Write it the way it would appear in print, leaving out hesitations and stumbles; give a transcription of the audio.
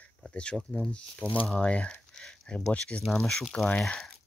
Патичок нам допомагає. Грибочки з нами шукає.